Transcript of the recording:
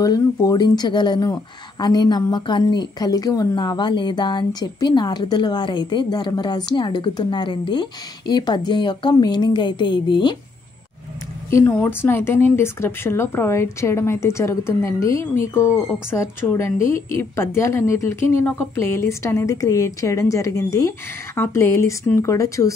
ఓడించగలను అనే నమ్మకాన్ని కలిగి ఉన్నావా లేదా అని చెప్పి నారదుల వారైతే ధర్మరాజుని అడుగుతున్నారండి. ఈ పద్యం యొక్క మీనింగ్ అయితే ఇది. ఈ నోట్స్ను అయితే నేను డిస్క్రిప్షన్లో ప్రొవైడ్ చేయడం అయితే జరుగుతుందండి. మీకు ఒకసారి చూడండి. ఈ పద్యాలన్నిటికీ నేను ఒక ప్లేలిస్ట్ అనేది క్రియేట్ చేయడం జరిగింది. ఆ ప్లేలిస్ట్ని కూడా.